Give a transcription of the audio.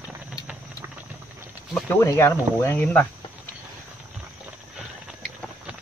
Bắp chuối này ra nó bùi bùi ăn im ta.